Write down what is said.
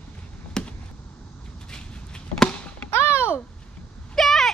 Oh! That